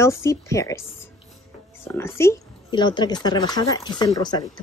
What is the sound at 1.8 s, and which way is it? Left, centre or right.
Speech, centre.